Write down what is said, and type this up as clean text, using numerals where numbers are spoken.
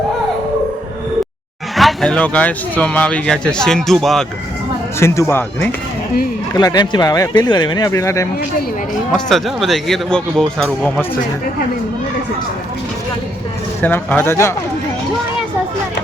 Hello guys, તો અમે આવી ગયા છે સિંધુ બાગ. સિંધુ બાગ નહીં, કેટલા ટાઈમથી આવે? પહેલી વાર આવી ને આપણે? એટલા ટાઈમ મસ્ત છે. બધા કે બહુ બહુ સારું, બહુ મસ્ત છે. હા, તો જો.